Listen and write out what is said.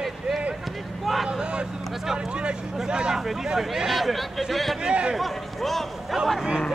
Cerca dife.